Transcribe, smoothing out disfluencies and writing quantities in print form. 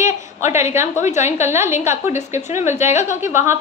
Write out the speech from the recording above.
और टेलीग्राम को भी ज्वाइन करना, लिंक आपको डिस्क्रिप्शन में मिल जाएगा, क्योंकि वहाँ।